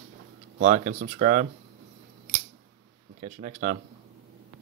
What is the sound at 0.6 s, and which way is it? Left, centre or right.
Speech, centre.